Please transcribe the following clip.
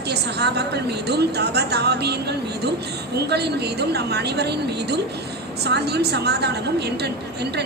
சஹாபாக்கள் மீதும் தாபியீன்கள் மீதும் உங்களின் மீதும் நம் அனைவரின் மீதும் சாந்தியும் சமாதானமும்.